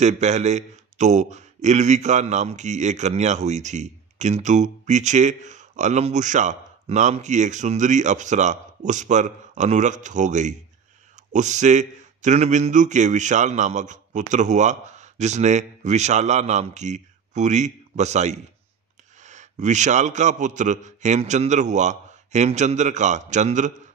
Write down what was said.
से पहले तो इल्विका नाम की एक कन्या हुई थी, किंतु पीछे अलम्बुषा नाम की एक सुंदरी अप्सरा उस पर अनुरक्त हो गई। उससे तृणबिंदु के विशाल नामक पुत्र हुआ, जिसने विशाला नाम की पुरी बसाई। विशाल का पुत्र हेमचंद्र हुआ। हेमचंद्र का चंद्र।